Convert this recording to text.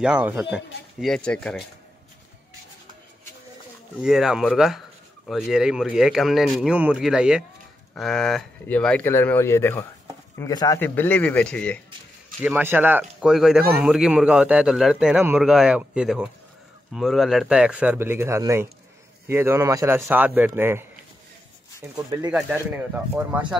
यहाँ हो सकते हैं। ये चेक करें, ये रहा मुर्गा और ये रही मुर्गी। एक हमने न्यू मुर्गी लाई है, ये वाइट कलर में, और ये देखो इनके साथ ही बिल्ली भी बैठी हुई है। ये माशाल्लाह कोई कोई देखो मुर्गी मुर्गा होता है तो लड़ते हैं ना, मुर्गा है, ये देखो मुर्गा लड़ता है अक्सर बिल्ली के साथ, नहीं ये दोनों माशाल्लाह साथ बैठते हैं, इनको बिल्ली का डर भी नहीं होता। और माशाल्लाह।